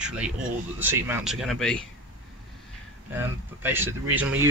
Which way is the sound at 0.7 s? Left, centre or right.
Centre.